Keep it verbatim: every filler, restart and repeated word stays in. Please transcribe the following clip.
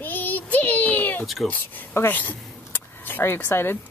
Let's go. Okay. Are you excited?